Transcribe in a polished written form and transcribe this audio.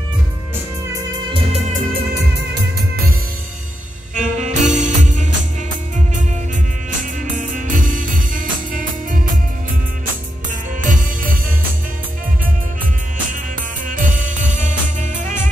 (no speech)